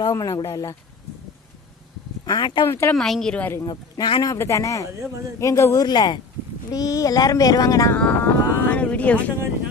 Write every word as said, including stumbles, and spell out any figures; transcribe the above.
துரோகம் பண்ணக்கூடாதுல்ல. ஆட்டத்தில் மயங்கிடுவாருங்க. நானும் அப்படித்தானே. எங்கள் ஊரில் இப்படி எல்லாரும் போயிடுவாங்க. நானும் வீடியோ. ஆட்டக்காரி.